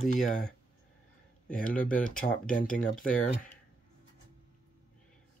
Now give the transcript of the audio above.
The yeah, a little bit of top denting up there.